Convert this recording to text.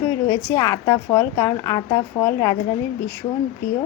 রয়েছে আতা ফল, কারণ আতা ফল রাধারানীর ভীষণ প্রিয়।